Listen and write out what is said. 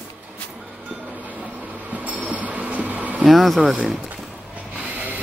Yang sebelah sini.